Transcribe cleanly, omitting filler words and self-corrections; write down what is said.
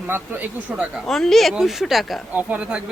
মাত্র 2100 টাকা। অনলি 2100 টাকা। অফারে থাকবে।